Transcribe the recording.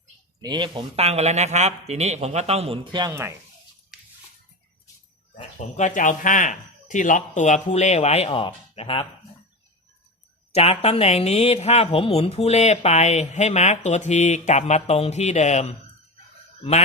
นี้ผมตั้งไปแล้วนะครับ ทีนี้ผมก็ต้องหมุนเครื่องใหม่ นะผมก็จะเอาผ้าที่ล็อกตัวผู้เล่ไว้ออกนะครับ จากตำแหน่งนี้ถ้าผมหมุนผู้เล่ไปให้ mark ตัว T กลับมาตรงที่เดิม